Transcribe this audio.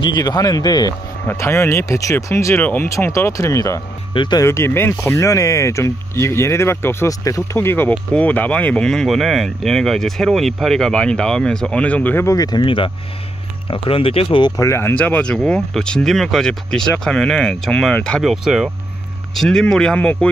기도 하는데 당연히 배추의 품질을 엄청 떨어뜨립니다. 일단 여기 맨 겉면에 좀 얘네들밖에 없었을 때 톡톡이가 먹고 나방이 먹는 거는 얘네가 이제 새로운 이파리가 많이 나오면서 어느 정도 회복이 됩니다. 그런데 계속 벌레 안 잡아주고 또 진딧물까지 붙기 시작하면은 정말 답이 없어요. 진딧물이 한번